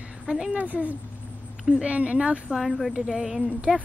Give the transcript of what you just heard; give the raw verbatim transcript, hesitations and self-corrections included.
I think this has been enough fun for today, and definitely.